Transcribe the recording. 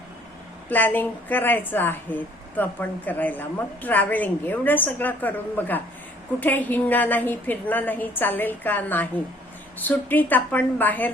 Planning करायचं आहे तो आपण करायला. मग ट्रॅव्हलिंग एवढं सगळं करून बघा, कुठे हिंडणं नाही, फिरणं नाही, चालेल का? नाही. सुट्टीत आपण बाहेर.